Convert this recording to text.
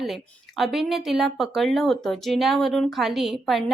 अभिने तिला पकडलं होतं. जिन्यावरून खाली पडणार.